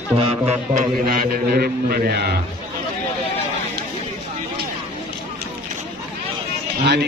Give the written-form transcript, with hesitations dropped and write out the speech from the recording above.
Tuan Tompo kita dulu ya.